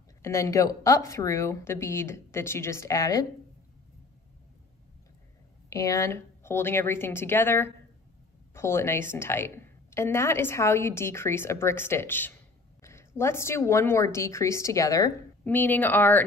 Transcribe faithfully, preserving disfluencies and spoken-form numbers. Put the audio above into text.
And then go up through the bead that you just added, and holding everything together, pull it nice and tight. And that is how you decrease a brick stitch. Let's do one more decrease together, meaning our